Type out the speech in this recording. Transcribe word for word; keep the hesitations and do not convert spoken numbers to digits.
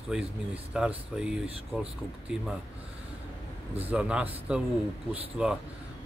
Iz ministarstva i iz školskog tima za nastavu, uputstva.